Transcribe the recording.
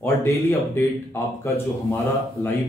और daily update आपका जो हमारा लाइव।